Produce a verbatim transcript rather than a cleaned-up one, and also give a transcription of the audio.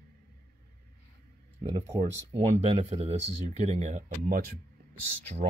And then, of course, one benefit of this is you're getting a, a much stronger